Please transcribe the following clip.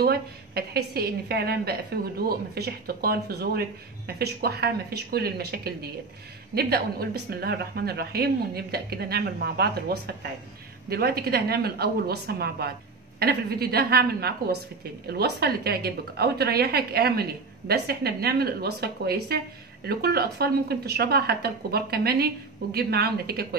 هتحسي ان فعلا بقى فيه هدوء، مفيش احتقان في زورك، مفيش كحه، مفيش كل المشاكل ديت. نبدا ونقول بسم الله الرحمن الرحيم، ونبدا كده نعمل مع بعض الوصفة بتاعتنا. دلوقتي كده هنعمل أول وصفه مع بعض. أنا في الفيديو ده هعمل معاكم وصفتين، الوصفة اللي تعجبك أو تريحك اعمليها، بس إحنا بنعمل الوصفة كويسة اللي كل الأطفال ممكن تشربها، حتى الكبار كمان، وتجيب معاهم نتيجة كويسة.